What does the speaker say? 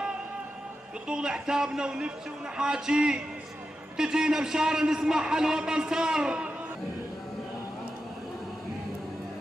يطول عتابنا ونبكي ونحاكي، تجينا بشارة نسمعها الوطن صار.